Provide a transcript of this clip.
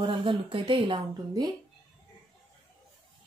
ఓవరాల్గా లుక్ అయితే ఇలా ఉంటుంది.